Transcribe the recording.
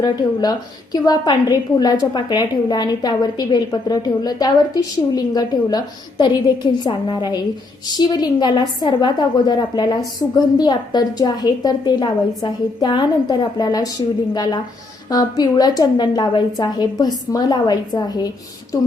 ठेवलं किंवा पांढरी फुलाच्या पाकळ्या ठेवल्या आणि त्यावरती बेलपत्र ठेवलं, त्यावरती शिवलिंग ठेवलं तरी देखील चालणार आहे. शिवलिंगाला सर्वात अगोदर आपल्याला सुगंधी अत्तर जे आहे तर ते लावायचं आहे. त्यानंतर आपल्याला शिवलिंगाला पिवळं चंदन लावायचं आहे, भस्म लावायचं आहे.